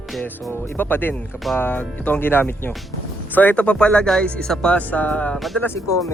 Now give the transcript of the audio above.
So iba pa din kapag ito ang ginamit nyo. So ito pa pala guys, isa pa sa madalas i-comment.